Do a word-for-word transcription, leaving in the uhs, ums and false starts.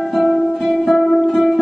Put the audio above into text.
(no speech)